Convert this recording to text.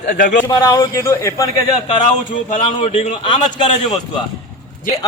ઝઘડો મારા કીધું, એ પણ કે છે કરાવું છું, ફલાણું ઢીંગણું, આમ જ કરે છે વસ્તુ આ જે.